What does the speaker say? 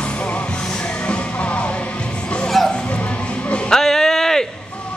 Hey, hey, hey!